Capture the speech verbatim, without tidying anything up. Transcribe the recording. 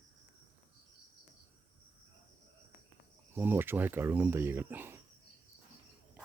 മൂന്ന് വർഷമായി കഴുങ്ങും തൈകൾ.